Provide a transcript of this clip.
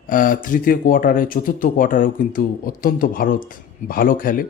তৃতীয় কোয়ার্টারে, চতুর্থ কোয়ার্টারেও কিন্তু অত্যন্ত ভারত ভালো খেলে।